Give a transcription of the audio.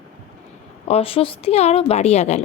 অস্বস্তি আরও বাড়িয়া গেল।